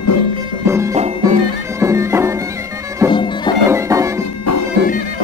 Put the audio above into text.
(no speech)